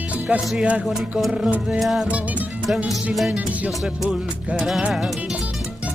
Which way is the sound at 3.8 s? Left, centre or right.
Centre.